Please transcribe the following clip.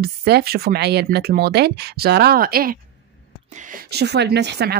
بزاف. شوفوا معايا البنات الموديل جا رائع. شوفوا البنات حتى مع.